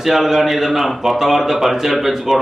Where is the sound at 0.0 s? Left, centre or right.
Centre.